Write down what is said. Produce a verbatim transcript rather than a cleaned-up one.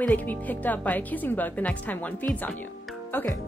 They can be picked up by a kissing bug the next time one feeds on you. Okay,